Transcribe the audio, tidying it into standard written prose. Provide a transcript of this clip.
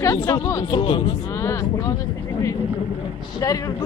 Instruktorius. A, Kaunas tai tikrai. Dar ir.